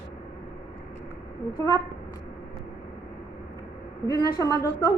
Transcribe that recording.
Ang sarap. Hindi na siya malutong.